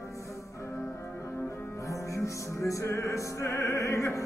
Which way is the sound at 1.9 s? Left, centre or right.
Left.